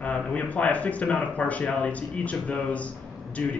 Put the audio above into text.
And we apply a fixed amount of partiality to each of those duties.